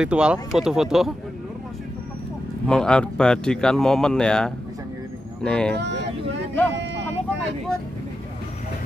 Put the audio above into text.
Ritual foto-foto mengabadikan momen ya. Nih. Loh, kamu kok nggak ikut?